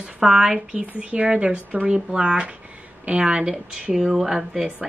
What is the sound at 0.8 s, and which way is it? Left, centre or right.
Speech, right.